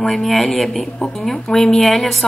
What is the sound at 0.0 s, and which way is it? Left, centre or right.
A woman's voice, centre.